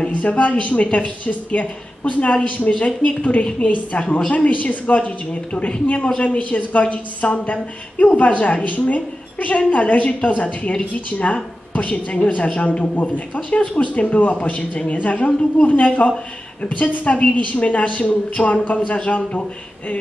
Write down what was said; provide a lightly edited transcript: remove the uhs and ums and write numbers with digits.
Przeanalizowaliśmy te wszystkie, uznaliśmy, że w niektórych miejscach możemy się zgodzić, w niektórych nie możemy się zgodzić z sądem i uważaliśmy, że należy to zatwierdzić na posiedzeniu zarządu głównego. W związku z tym było posiedzenie zarządu głównego, przedstawiliśmy naszym członkom zarządu